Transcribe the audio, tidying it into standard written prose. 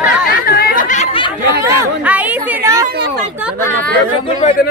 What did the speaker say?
Ahí sí no.